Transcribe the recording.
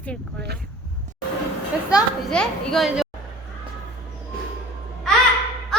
될 거예요. 됐어? 이제? 이거 이제.